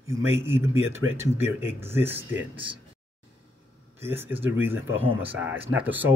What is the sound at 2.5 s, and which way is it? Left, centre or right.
Speech, centre.